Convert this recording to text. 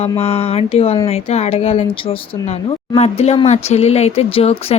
మా ఆంటీ వాళ్ళని అయితే అడగాలని చూస్తున్నాను. మధ్యలో మా చెల్లెలు అయితే జోక్స్.